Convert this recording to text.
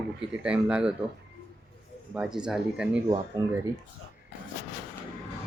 किती टाईम लागतो. भाजी झाली का निघू आपण घरी.